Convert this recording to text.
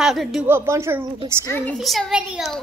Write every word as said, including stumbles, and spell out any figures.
How to do a bunch of Rubik's Cubes. The video.